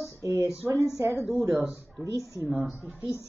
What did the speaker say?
Suelen ser duros, durísimos, difíciles.